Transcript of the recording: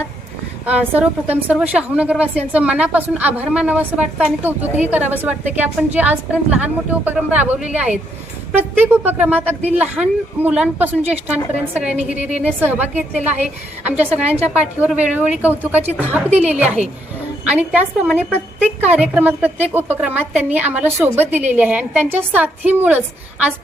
सर्वप्रथम सर्व शाहूनगरवासियांचं मनापासून आभार मानावं असं वाटतं आणि कौतुकही करावं असं वाटतं की आपण जे आजपर्यंत लहान मोठे उपक्रम राबवलेले आहेत, प्रत्येक उपक्रमात अगदी लहान मुलांपासून ज्येष्ठांपर्यंत सगळ्यांनी हिरिरीने सहभाग घेतलेला आहे. आमच्या सगळ्यांच्या पाठीवर वेळोवेळी कौतुकाची थाप दिलेली आहे आणि त्याचप्रमाणे प्रत्येक कार्यक्रमात, प्रत्येक उपक्रमात त्यांनी आम्हाला सोबत दिलेली आहे आणि त्यांच्या साथीमुळेच आज.